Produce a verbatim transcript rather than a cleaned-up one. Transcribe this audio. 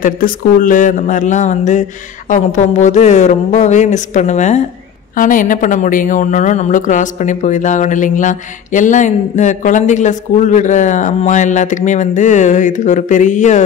அடுத்தடுத்து ஸ்கூலு அந்த மாதிரிலாம் வந்து அவங்க போகும்போது ரொம்பவே மிஸ் பண்ணுவேன். ஆனால் என்ன பண்ண முடியுங்க, ஒன்று ஒன்றும் நம்மளும் க்ராஸ் பண்ணி போய் தான் ஆகணும் இல்லைங்களா. எல்லாம் இந்த குழந்தைகளை ஸ்கூல் விடுற அம்மா எல்லாத்துக்குமே வந்து இது ஒரு பெரிய.